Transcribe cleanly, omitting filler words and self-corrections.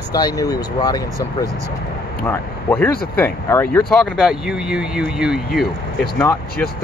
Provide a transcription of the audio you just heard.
I knew, he was rotting in some prison somewhere. All right. Well, here's the thing. All right. You're talking about you. It's not just